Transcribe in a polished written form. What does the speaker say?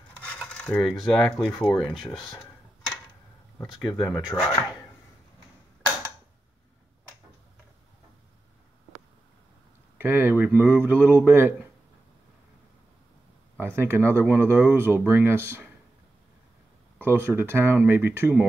They're exactly 4 inches. Let's give them a try. Okay, we've moved a little bit. I think another one of those will bring us closer to town, maybe two more.